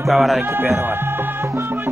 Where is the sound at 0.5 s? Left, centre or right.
Right.